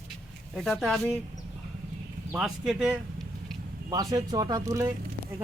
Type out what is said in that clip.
এটাতে আমি বাঁশ কেটে বাঁশের চটা তুলে।